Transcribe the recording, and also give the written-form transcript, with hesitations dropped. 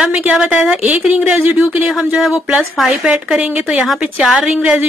में क्या बताया था, एक रिंग रेजिड्यू के लिए हम जो है वो +5 ऐड करेंगे, तो यहाँ पे 4 रिंग।